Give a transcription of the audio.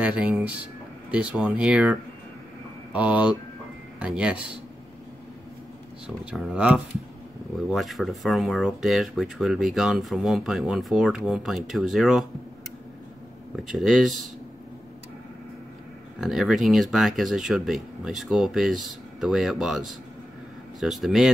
Settings, this one here, all, and yes. So we turn it off. We watch for the firmware update, which will be gone from 1.14 to 1.20, which it is. And everything is back as it should be. My scope is the way it was. Just the main